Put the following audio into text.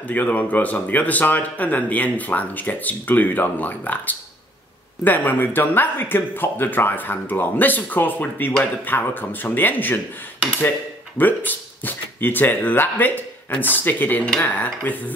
The other one goes on the other side, and then the end flange gets glued on like that. Then when we've done that, we can pop the drive handle on. This, of course, would be where the power comes from the engine. You take, whoops, you take that bit and stick it in there with